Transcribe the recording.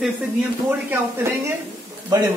ऐसे नियम थोड़े क्या होते रहेंगे, बड़े।